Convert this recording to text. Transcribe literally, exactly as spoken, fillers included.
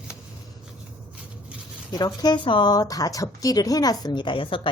이렇게 해서 다 접기를 해놨습니다. 여섯 가지.